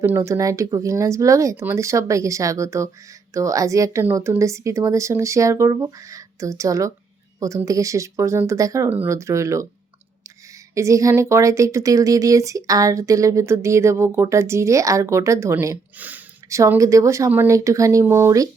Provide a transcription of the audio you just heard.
নতুন আরেকটি cooking lunch ব্লগে তোমাদের সবাইকে স্বাগত। তো আজকে একটা নতুন রেসিপি তোমাদের সঙ্গে শেয়ার করব। তো চলো প্রথম থেকে শেষ পর্যন্ত দেখার অনুরোধ রইল। এই যে এখানে কড়াইতে একটু তেল দিয়ে দিয়েছি, আর তেলের ভেতর দিয়ে দেবো গোটা জিরে আর গোটা ধনে, সঙ্গে দেবো সামান্য একটুখানি মৌরি।